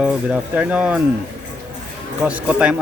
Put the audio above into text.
Good afternoon. Costco time.